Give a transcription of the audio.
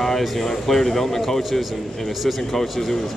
Guys, you know, player development coaches and assistant coaches. It was